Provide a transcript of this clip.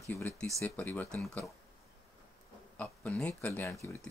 की वृत्ति से परिवर्तन करो, अपने कल्याण की वृत्ति।